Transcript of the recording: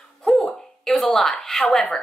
Whew, it was a lot. However,